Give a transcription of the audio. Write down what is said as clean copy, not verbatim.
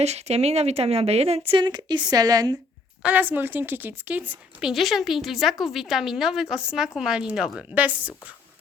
Tiamina, witamina B1, cynk i selen. Oraz Multinki Kids Kids, 55 lizaków witaminowych o smaku malinowym, bez cukru.